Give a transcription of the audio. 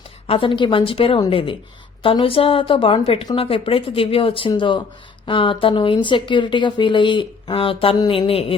అతనికి మంచి పేరే ఉండేది. తనుజతో బాండ్ పెట్టుకున్నాక ఎప్పుడైతే దివ్య వచ్చిందో తను ఇన్సెక్యూరిటీగా ఫీల్ అయ్యి తనని.